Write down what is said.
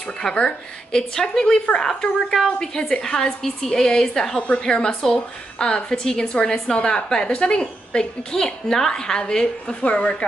Recover. It's technically for after workout because it has BCAAs that help repair muscle fatigue and soreness and all that, but there's nothing, like, you can't not have it before a workout.